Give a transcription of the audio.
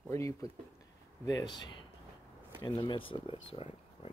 Where do you put this in the midst of this, right?